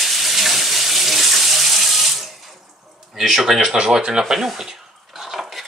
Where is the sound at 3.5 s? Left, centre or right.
Right.